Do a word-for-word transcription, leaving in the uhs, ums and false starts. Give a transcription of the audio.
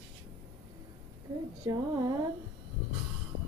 Good job.